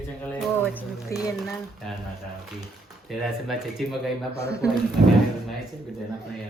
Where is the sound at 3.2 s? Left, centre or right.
Centre.